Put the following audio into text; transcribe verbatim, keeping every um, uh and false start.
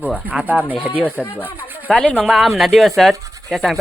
बुवा. आता आमने ह्या दिवसात बुवा चालेल मग मग आमना दिवसात त्या सांगता.